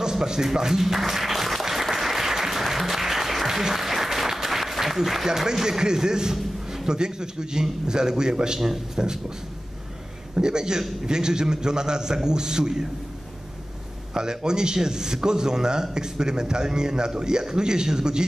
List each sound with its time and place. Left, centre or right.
0.1 s applause: centre
3.6 s speech: centre
6.3 s a sound: centre
7.0 s a man's voice: right
8.5 s speech: centre
8.9 s a man's voice: right
10.3 s a man's voice: right
14.1 s a man's voice: right